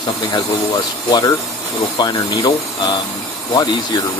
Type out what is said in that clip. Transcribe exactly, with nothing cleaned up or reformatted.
Something has a little less flutter, a little finer needle, um, a lot easier to